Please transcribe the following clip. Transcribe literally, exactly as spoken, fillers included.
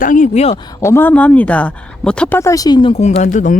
땅이고요. 어마어마합니다. 뭐 텃밭 할 수 있는 공간도 넉.